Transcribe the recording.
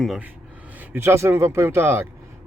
I czasem wam powiem tak.